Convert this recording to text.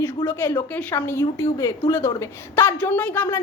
জিনিসগুলোকে লোকের সামনে ইউটিউবে তুলে ধরবে, তার জন্যই গামলা।